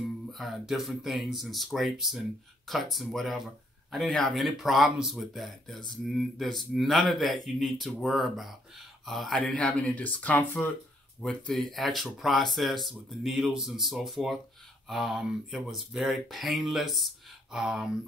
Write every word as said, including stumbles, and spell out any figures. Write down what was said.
Uh, different things and scrapes and cuts and whatever. I didn't have any problems with that. There's, there's none of that you need to worry about. Uh, I didn't have any discomfort with the actual process, with the needles and so forth. Um, it was very painless. Um,